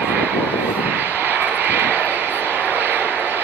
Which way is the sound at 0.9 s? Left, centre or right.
Right.